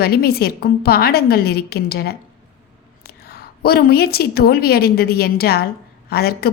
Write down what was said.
வலிமை சேர்க்கும் பாடங்கள் இருக்கின்றன. ஒரு முயற்சி தோல்வியடைந்தது என்றால் அதற்கு